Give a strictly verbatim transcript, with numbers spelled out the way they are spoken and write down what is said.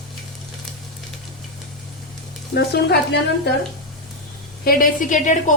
लसूण घातल्यानंतर हे डेसिकेटेड.